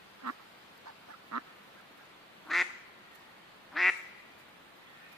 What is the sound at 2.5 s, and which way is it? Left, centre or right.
Quack, centre.